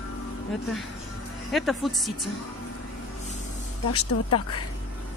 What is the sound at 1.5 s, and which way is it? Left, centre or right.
Speech, centre.